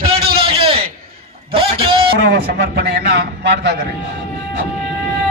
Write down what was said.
ಗೌರವ ಸಮರ್ಪಣೆಯನ್ನ ಮಾಡ್ತಾ ಇದ್ದಾರೆ.